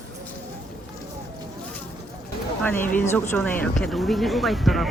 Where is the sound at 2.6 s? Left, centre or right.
Centre.